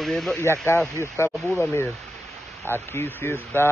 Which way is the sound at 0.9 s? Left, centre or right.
Left.